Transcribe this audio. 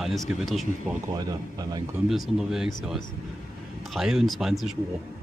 Kleines Gewitterchen, ich war gerade bei meinen Kumpels unterwegs. Ja, es ist 23 Uhr.